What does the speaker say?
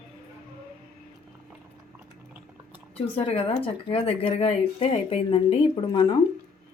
చూసారు కదా, చక్కగా దగ్గరగా అయితే అయిపోయిందండి. ఇప్పుడు మనం